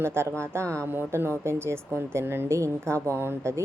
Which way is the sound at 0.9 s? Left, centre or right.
Right.